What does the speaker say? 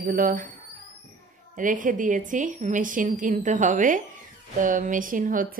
এগুলো রেখে দিয়েছি, মেশিন কিনতে হবে। তো মেশিন হচ্ছে।